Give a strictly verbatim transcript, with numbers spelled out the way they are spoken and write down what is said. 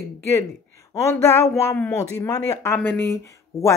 Again, under one month, e marry how many wife?